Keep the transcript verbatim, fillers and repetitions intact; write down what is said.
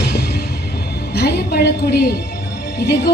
భయపడకుడి, ఇదిగో.